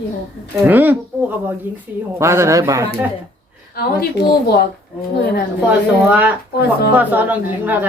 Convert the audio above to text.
เออ ปู่ก็บอกหญิง46 ว่าจะได้บาทนี่ เอาที่ปู่บอกมื้อนั้น พ่อสอพ่อสอน้องหญิงเท่าใด